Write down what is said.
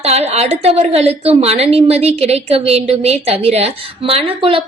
அடுத்தவர்களுக்கு மன நிம்மதி கிடைக்க வேண்டுமே தவிர மனக்குழப்பம்.